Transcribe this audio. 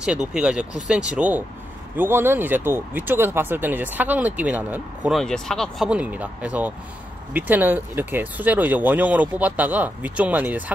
높이가 이제 9cm로 요거는 이제 또 위쪽에서 봤을 때는 이제 사각 느낌이 나는 그런 이제 사각 화분입니다. 그래서 밑에는 이렇게 수제로 이제 원형으로 뽑았다가 위쪽만 이제